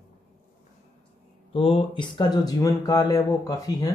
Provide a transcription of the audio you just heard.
तो इसका जो जीवन काल है वो काफ़ी है।